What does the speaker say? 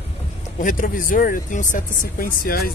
O retrovisor, eu tenho setas sequenciais.